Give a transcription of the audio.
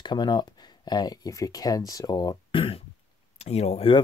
Coming up, if your kids or, you know, whoever.